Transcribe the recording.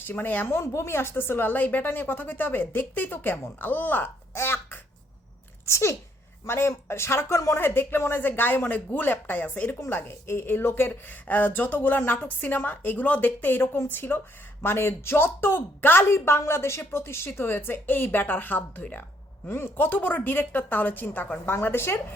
মানে এমন বমি আসতেছিল, আল্লাহ এই বেটা নিয়ে কথা কইতে হবে, দেখতেই তো কেমন, আল্লাহ এক ছি, মানে সারাক্ষণ মনে হয় দেখলে মনে হয় যে গায়ে মনে হয় গুল একটাই আছে, এরকম লাগে। এই এই লোকের যতগুলা নাটক সিনেমা এগুলো দেখতে এরকম ছিল। মানে যত গালি বাংলাদেশে প্রতিষ্ঠিত হয়েছে এই ব্যাটার হাত ধইরা। কত বড় ডিরেক্টর তাহলে চিন্তা করেন বাংলাদেশের।